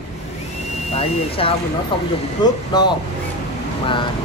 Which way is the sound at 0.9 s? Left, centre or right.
Centre.